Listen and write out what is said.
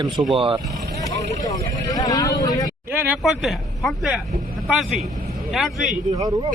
Super. 13 71, 70, 81, 80.